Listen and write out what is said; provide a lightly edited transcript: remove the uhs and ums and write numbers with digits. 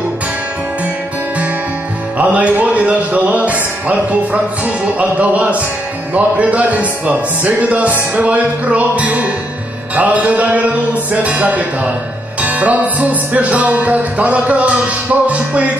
Она его не дождалась, в порту французу отдалась, но предательство всегда смывает кровью. Когда вернулся капитан, француз бежал, как таракан. Что ж быть?